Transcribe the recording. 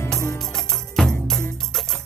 (no speech)